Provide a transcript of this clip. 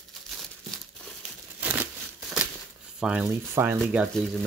Finally, finally got these in